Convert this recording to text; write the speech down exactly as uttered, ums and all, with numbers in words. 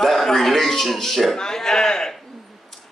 That relationship. Yeah.